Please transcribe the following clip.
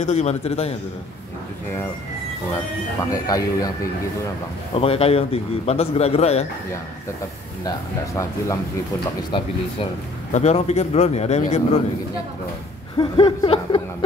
Itu gimana ceritanya tuh? Itu saya buat pakai kayu yang tinggi itu lah, Bang. Oh, pakai kayu yang tinggi, pantas gerak-gerak ya? Ya, tetap enggak stabil lah meskipun pakai stabilizer. Tapi orang pikir drone ya, ada yang mikir drone ya? Pikirnya drone. Bisa mengambil.